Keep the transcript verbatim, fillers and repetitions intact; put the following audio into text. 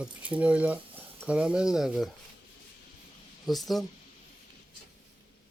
Cappuccino ile karamel nerede? Fıstığım.